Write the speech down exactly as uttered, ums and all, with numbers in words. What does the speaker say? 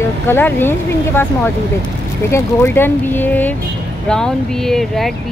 Colour range भी इनके पास मौजूद है। देखें गोल्डन भी है, ब्राउन भी है, रेड भी।